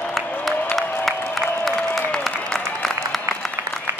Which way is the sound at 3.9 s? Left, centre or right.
Right.